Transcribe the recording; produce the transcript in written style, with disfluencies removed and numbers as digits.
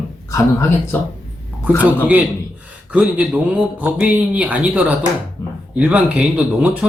가능하겠죠? 그렇죠. 가능한 부분이. 그건 이제 농업법인이 아니더라도 일반 개인도 농어촌.